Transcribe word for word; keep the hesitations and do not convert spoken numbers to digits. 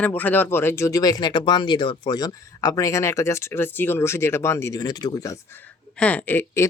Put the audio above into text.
এখানে বসে দেওয়ার পরে যদিও বা এখানে একটা বান দিয়ে দেওয়ার প্রয়োজন, আপনার এখানে একটা জাস্ট একটা চিকন রশি দিয়ে একটা বান দিয়ে দেবেন, এতটুকুই কাজ। হ্যাঁ।